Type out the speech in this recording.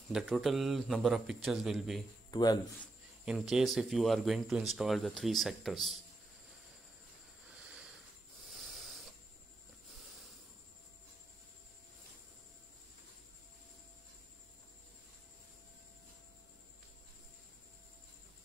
The total number of pictures will be 12 in case if you are going to install the 3 sectors.